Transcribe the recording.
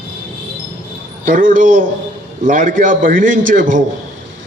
करोडो लाडक्या बहिणींचे भाऊ.